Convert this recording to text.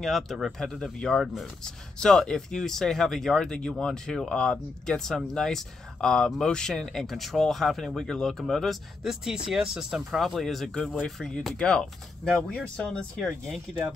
Up the repetitive yard moves. So if you say have a yard that you want to get some nice motion and control happening with your locomotives, this TCS system probably is a good way for you to go. Now we are selling this here at Yankee.